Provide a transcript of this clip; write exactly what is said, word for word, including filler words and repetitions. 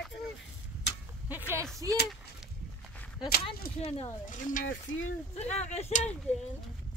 خرسیه؟ قشنگ نشونه. این مرسی. چقدر قشنگه.